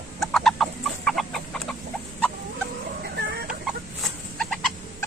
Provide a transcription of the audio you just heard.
(no speech)